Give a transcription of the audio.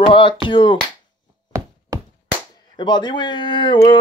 Rock you. Everybody, we will.